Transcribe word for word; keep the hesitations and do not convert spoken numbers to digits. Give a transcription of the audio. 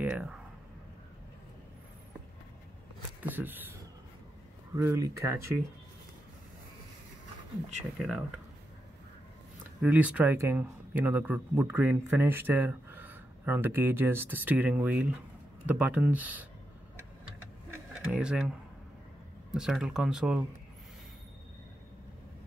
Yeah, this is really catchy. Check it out. Really striking, you know, the wood grain finish there around the gauges, the steering wheel, the buttons, amazing. The central console.